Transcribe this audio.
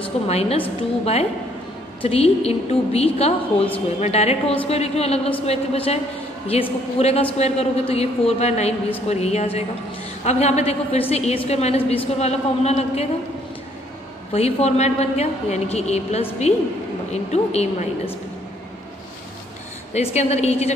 इसको -2/3 into b का whole square. मैं direct whole square लिख रही हूँ अलग अलग स्क्वायर के बजाय, ये इसको पूरे का स्क्वायर करोगे तो ये 4/9 b square यही आ जाएगा। अब यहाँ पे देखो फिर से a square minus b square वाला फॉर्मूला लग गया, वही फॉर्मेट बन गया, यानी कि a plus b into a minus b। तो इसके अंदर ए की जगह